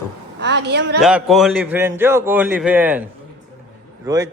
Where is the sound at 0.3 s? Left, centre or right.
Right.